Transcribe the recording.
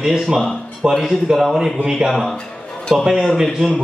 देशमा परिचित गराउने भूमिकामा तपाईहरूले जुन।